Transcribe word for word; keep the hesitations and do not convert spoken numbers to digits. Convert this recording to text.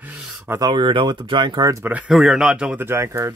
I thought we were done with the giant cards, but we are not done with the giant cards.